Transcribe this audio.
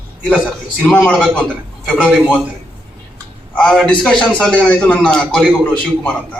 ಇಲ್ಲ sir, cinema ಮಾಡಬೇಕು ಅಂತಾನೆ ಫೆಬ್ರವರಿ 30ನೇ. ಆ ಡಿಸ್ಕಷನ್ಸ್ ಅಲ್ಲಿ ಏನಾಯಿತು, ನನ್ನ ಕೊಲೀಗ್ ಒಬ್ರು ಶಿವಕುಮಾರ್ ಅಂತ.